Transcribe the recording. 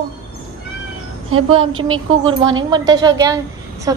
हे पळय आमची मिकू good morning म्हणटा सगळ्यांक.